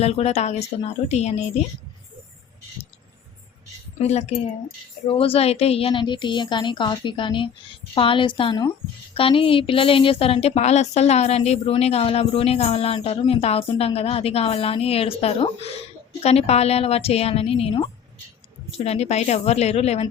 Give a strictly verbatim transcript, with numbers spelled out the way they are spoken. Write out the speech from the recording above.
పిల్లలు కూడా తాగేస్తున్నారు టీ అనేది. వీళ్ళకి రోజు అయితే ఇయ్యనండి టీ కానీ కాఫీ కానీ, పాలు ఇస్తాను. కానీ పిల్లలు ఏం చేస్తారంటే పాలు అస్సలు తాగరండి. బ్రూనే కావాలా బ్రూనే కావాలా అంటారు. మేము తాగుతుంటాం కదా అది కావాలా అని ఏడుస్తారు. కానీ పాలు అలవాటు చేయాలని నేను. చూడండి బయట ఎవ్వరు లేరు. లెవెన్.